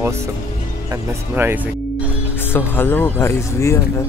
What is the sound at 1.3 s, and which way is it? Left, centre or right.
Speech, right.